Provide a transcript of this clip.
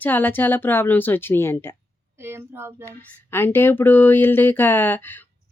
చాలా చాలా ప్రాబ్లమ్స్ వచ్చినాయి అంట. ఏం ప్రాబ్లమ్స్? అంటే ఇప్పుడు వీళ్ళది.